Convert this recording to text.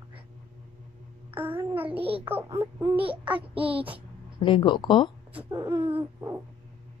Ah, naligo man ni ay. Ligo ko?